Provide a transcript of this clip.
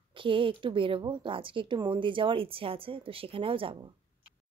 খেয়ে একটু বেরোবো। তো আজকে একটু মন্দির যাওয়ার ইচ্ছে আছে, তো সেখানেও যাব।